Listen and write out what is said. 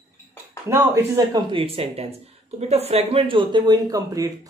Now it is a complete sentence. तो बेटा fragment जो होते हैं वो इनकम्प्लीट।